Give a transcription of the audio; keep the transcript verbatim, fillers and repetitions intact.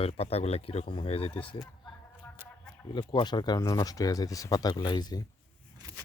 পাতাগুলা কীরকম হয়ে যাইতেছে, এগুলো কুয়াশার কারণে নষ্ট হয়ে যাইতেছে পাতাগুলা। এই যে।